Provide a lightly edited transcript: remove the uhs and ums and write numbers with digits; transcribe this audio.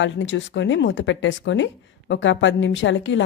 సాల్ట్ని చూసుకొని మూత పెట్టేసుకొని ఒక 10 నిమిషాలకి ఇలా.